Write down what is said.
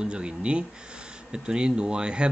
적 있니? 했더니 No, I